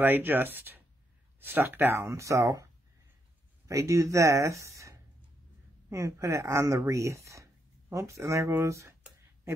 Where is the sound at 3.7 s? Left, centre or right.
Right.